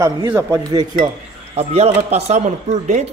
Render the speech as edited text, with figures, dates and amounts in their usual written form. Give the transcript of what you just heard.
Camisa, pode ver aqui, ó. A biela vai passar, mano, por dentro.